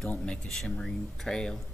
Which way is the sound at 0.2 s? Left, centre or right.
Centre.